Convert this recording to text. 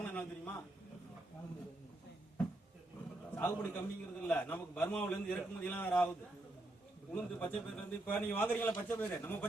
என்ன தெரியுமா? சாகுபடி கம்மிங்கிறது இல்ல, நமக்கு பர்மாவில இருந்து இறக்குமதி எல்லாம் வேற ஆகுது. உளுந்து பச்சை பயிர்ல இருந்து இப்ப நீங்க வாங்குறீங்களா பச்சை பயிறு? நம்ம.